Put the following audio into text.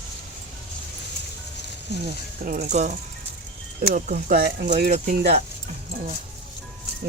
ఇక్కడ కూడా ఇంకో ఇంకో ఈడ కింద.